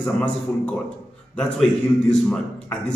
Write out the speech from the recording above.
Is a merciful God. That's why he healed this man. And this